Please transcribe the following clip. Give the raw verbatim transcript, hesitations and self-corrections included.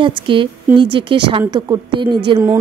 আজকে নিজেকে শান্ত করতে, নিজের মন।